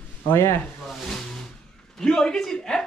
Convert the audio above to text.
Oh yeah. Yo, you can see the